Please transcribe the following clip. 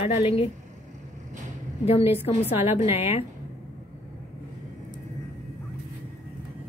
डालेंगे जो हमने इसका मसाला बनाया है।